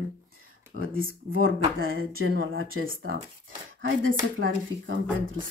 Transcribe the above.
vorbe de genul acesta. Haideți să clarificăm pentru